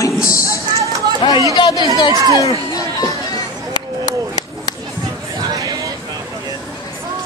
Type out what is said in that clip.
Hey, you got these next two.